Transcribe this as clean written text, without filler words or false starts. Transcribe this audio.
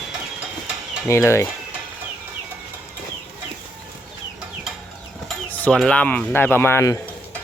นี่เลย ส่วนลำได้ประมาณ